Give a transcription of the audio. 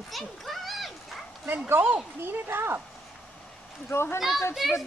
Then go clean it up. Rohan, if it's with